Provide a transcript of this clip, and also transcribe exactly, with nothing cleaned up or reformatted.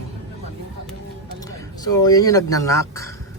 So, yan yung nagnanak.